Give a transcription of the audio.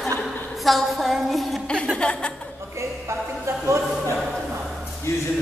So funny. Ok? Partimos da flores para continuar. Using.